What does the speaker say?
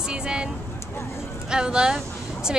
Season. I would love to